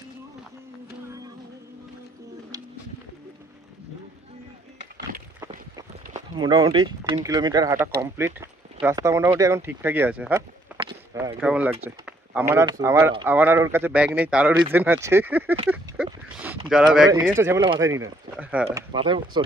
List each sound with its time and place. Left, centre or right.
4.7 s a sound: right
6.3 s speech: centre
10.8 s a sound: centre
11.8 s speech: centre
16.6 s speech: centre
17.4 s speech: centre
18.9 s speech: centre